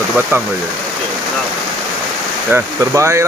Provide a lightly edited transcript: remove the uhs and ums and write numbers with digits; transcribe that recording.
Satu batang saja. Okey, Ya, terbaik.